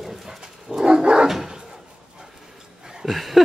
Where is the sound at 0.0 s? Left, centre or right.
Centre.